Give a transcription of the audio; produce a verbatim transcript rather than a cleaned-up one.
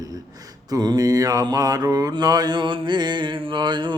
তুমি আমারও নয়নে নয়নে।